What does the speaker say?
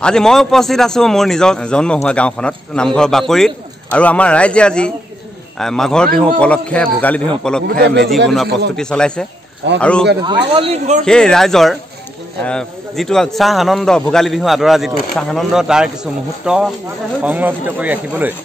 আজি মই উপস্থিত আছোঁ মোৰ নিজৰ জন্ম হোৱা গাঁওখনত, নামঘৰ বাকৰিত। আৰু আমাৰ ৰাইজে আজি মাঘৰ বিহু উপলক্ষে, ভোগালী বিহু উপলক্ষে মেজি বনোৱা প্ৰস্তুতি চলাইছে। আৰু সেই ৰাইজৰ যিটো উৎসাহ আনন্দ, ভোগালী বিহু আদৰা যিটো উৎসাহ আনন্দ, তাৰ কিছু মুহূৰ্ত সংৰক্ষিত কৰি ৰাখিবলৈ।